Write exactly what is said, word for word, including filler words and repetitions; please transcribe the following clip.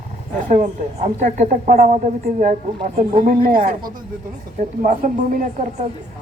असं म्हणतोय. आमच्या केतकपाडामध्ये बी ते आहे, मासन भूमी नाही आहे. देतो ना सर. ते मासन भूमी नाही करतात.